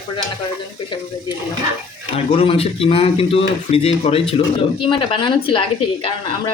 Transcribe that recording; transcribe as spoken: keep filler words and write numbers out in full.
রান্না করার জন্য প্রেশার কুকার দিয়ে দিলাম। আর গরুর মাংসের কিমা কিন্তু ফ্রিজে করাই ছিল। তো কিমাটা বানানো ছিল আগে থেকে, কারণ আমরা।